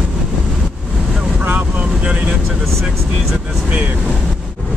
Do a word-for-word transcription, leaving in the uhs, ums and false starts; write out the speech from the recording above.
No problem getting into the sixties in this vehicle.